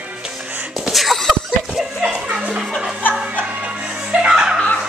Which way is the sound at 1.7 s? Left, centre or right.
Centre.